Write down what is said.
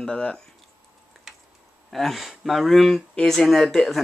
That. My room is in a bit of a